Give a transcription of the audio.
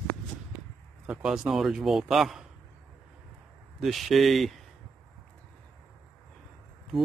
Tá quase na hora de voltar. Deixei.